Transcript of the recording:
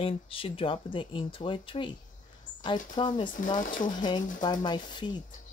And she dropped into a tree. I promise not to hang by my feet.